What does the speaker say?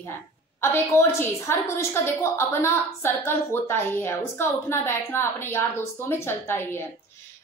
है। अब एक और चीज, हर पुरुष का देखो अपना सर्कल होता ही है, उसका उठना बैठना अपने यार दोस्तों में चलता ही है।